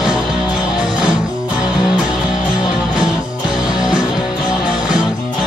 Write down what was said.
(no speech)